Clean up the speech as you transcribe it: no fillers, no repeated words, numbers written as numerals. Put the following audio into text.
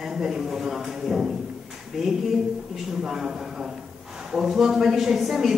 Emberi módon akar élni. Békét és nyugalmat akar. Otthont, vagyis egy szemét.